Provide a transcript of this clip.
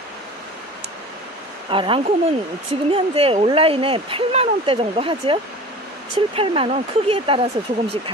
아, 랑콤은 지금 현재 온라인에 8만원대 정도 하죠? 7, 8만원 크기에 따라서 조금씩.